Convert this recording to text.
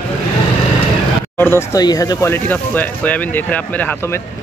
और दोस्तों यह जो क्वालिटी का सोयाबीन देख रहे हैं आप मेरे हाथों में,